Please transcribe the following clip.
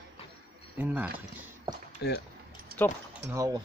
In matrix. Ja. Top. Een half.